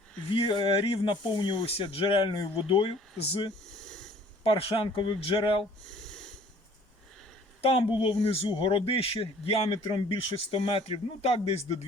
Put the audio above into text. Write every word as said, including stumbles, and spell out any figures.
Рів наповнювався джерельною водою з паршенкових джерел. Там було внизу городище діаметром більше ста метрів, ну так десь до.